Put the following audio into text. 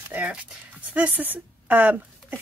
There. So this is, I